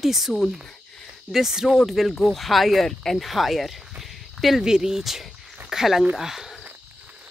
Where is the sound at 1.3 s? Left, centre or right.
Centre.